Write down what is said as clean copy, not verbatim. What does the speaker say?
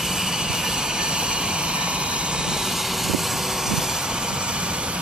(no speech)